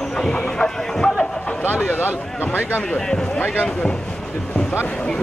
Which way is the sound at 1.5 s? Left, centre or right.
Left.